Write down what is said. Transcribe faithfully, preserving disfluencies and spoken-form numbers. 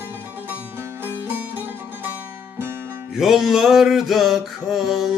Yollarda kal.